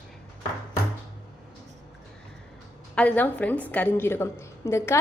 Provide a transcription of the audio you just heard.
அதுதான் ஃப்ரெண்ட்ஸ் கருஞ்சீரகம். இந்த